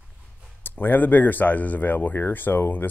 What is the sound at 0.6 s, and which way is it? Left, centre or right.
Speech, left.